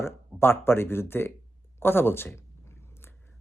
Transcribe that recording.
বাটপাড়ির বিরুদ্ধে কথা বলছে।